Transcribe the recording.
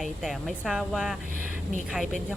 แต่ไม่ทราบว่ามีใครเป็นเจ้า